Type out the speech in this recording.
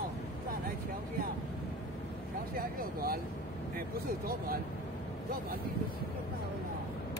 再来桥下，桥下右转，哎，不是左转，左转你就到了啦。